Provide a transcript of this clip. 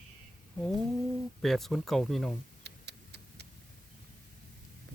โอ้809พี่น้อง